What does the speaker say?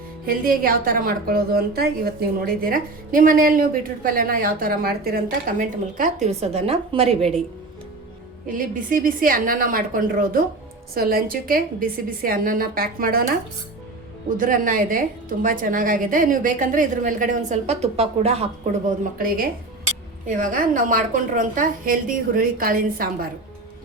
ಹೆಲ್ದಿಯಾಗಿ ಯಾವ ಥರ ಮಾಡ್ಕೊಳ್ಳೋದು ಅಂತ ಇವತ್ತು ನೀವು ನೋಡಿದ್ದೀರಾ. ನಿಮ್ಮ ಮನೆಯಲ್ಲಿ ನೀವು ಬೀಟ್ರೂಟ್ ಪಲ್ಯನ ಯಾವ ಥರ ಮಾಡ್ತೀರಂತ ಕಮೆಂಟ್ ಮೂಲಕ ತಿಳಿಸೋದನ್ನು ಮರಿಬೇಡಿ. ಇಲ್ಲಿ ಬಿಸಿ ಬಿಸಿ ಅನ್ನನ ಮಾಡ್ಕೊಂಡಿರೋದು. ಸೊ ಲಂಚಕ್ಕೆ ಬಿಸಿ ಬಿಸಿ ಅನ್ನನ ಪ್ಯಾಕ್ ಮಾಡೋಣ. ಉದುರನ್ನ ಇದೆ, ತುಂಬ ಚೆನ್ನಾಗಾಗಿದೆ. ನೀವು ಬೇಕಂದರೆ ಇದ್ರ ಮೇಲ್ಗಡೆ ಒಂದು ಸ್ವಲ್ಪ ತುಪ್ಪ ಕೂಡ ಹಾಕ್ಕೊಡ್ಬೋದು ಮಕ್ಕಳಿಗೆ. ಇವಾಗ ನಾವು ಮಾಡ್ಕೊಂಡಿರುವಂಥ ಹೆಲ್ದಿ ಹುರುಳಿಕಾಳಿನ ಸಾಂಬಾರು.